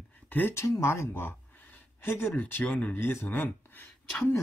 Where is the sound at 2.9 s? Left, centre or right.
Left.